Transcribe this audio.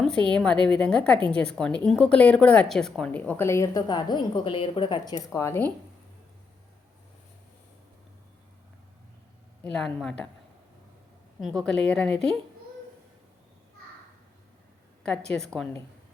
Same అదే విధంగా cutting చేసుకోండి. ఇంకొక లేయర్ కూడా కట్ చేసుకోండి. ఒక లేయర్తో కాదు, ఇంకొక లేయర్ కూడా కట్ చేసుకోవాలి. ఇలా అన్నమాట. ఇంకొక లేయర్ అనేది కట్ చేసుకోండి.